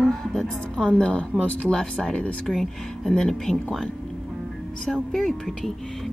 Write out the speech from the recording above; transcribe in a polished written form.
That's on the most left side of the screen, and then a pink one. So very pretty.